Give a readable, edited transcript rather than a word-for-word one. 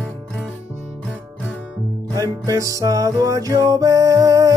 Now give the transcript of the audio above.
Ha empezado a llover.